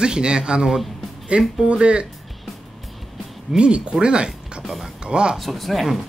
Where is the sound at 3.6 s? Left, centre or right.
Right.